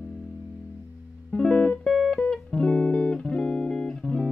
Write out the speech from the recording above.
(no speech)